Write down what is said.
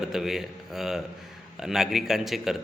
कर्तव्य, नागरिकांचे कर्तव्य.